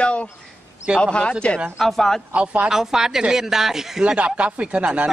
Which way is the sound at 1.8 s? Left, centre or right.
Centre.